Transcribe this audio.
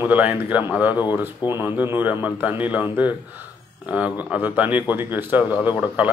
முதல் 5 கிராம், அதாவது ஒரு ஸ்பூன் வந்து 100 ml தண்ணியில் வந்து அதை தண்ணியை கொதிக்க வச்சுட்டு அதை கூட.